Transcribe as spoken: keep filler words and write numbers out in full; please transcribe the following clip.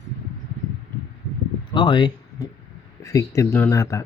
Okay. Effective naman ata.